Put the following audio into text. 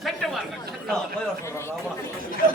சென்று வாருங்கள். போய் வர சொல்றாங்க.